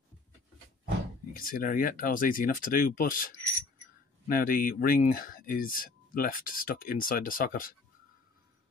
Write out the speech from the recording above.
You can see there, yeah, that was easy enough to do, but now the ring is left stuck inside the socket.